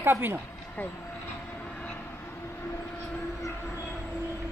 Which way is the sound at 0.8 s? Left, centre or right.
Left.